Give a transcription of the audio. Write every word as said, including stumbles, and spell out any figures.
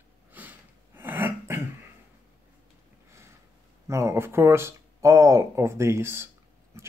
Now, of course, all of these